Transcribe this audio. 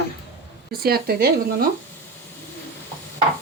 ಬಿಸಿ ಆಗ್ತಾಯಿದೆ. ಇವಾಗ ನಾನು.